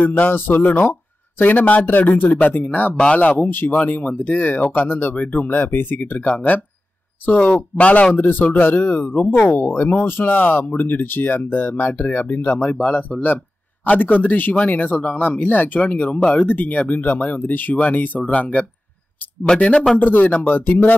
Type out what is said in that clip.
தான் சொல்லணும். ஸோ என்ன மேட்ரு அப்படின்னு சொல்லி பார்த்தீங்கன்னா, பாலாவும் சிவானியும் வந்துட்டு உட்காந்து அந்த பெட்ரூம்ல பேசிக்கிட்டு இருக்காங்க. ஸோ பாலா வந்துட்டு சொல்றாரு, ரொம்ப எமோஷ்னலாக முடிஞ்சிடுச்சு அந்த மேட்ரு அப்படின்ற மாதிரி பாலா சொல்ல, அதுக்கு வந்துட்டு சிவானி என்ன சொல்றாங்கன்னா, இல்லை ஆக்சுவலாக நீங்கள் ரொம்ப அழுதுட்டீங்க அப்படின்ற மாதிரி வந்துட்டு சிவானி சொல்றாங்க. பட் என்ன பண்றது, நம்ம திமிரா.